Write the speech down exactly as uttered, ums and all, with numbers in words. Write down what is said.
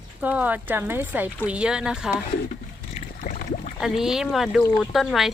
ก็จะไม่ใส่ปุ๋ยเยอะนะคะ อันนี้มาดูต้นไม้